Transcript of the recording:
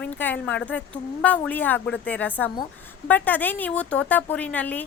ಮಾವಿನಕಾಯಲ್ಲಿ ಮಾಡಿದ್ರೆ ತುಂಬ ಹುಳಿ ಆಗಿಬಿಡುತ್ತೆ ರಸಮ್ಮು. ಬಟ್ ಅದೇ ನೀವು ತೋತಾಪುರಿನಲ್ಲಿ.